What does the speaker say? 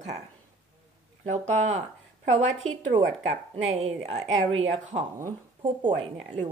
ค่ะ แล้วก็เพราะว่าที่ตรวจกับใน area ของผู้ป่วยเนี่ยหรือ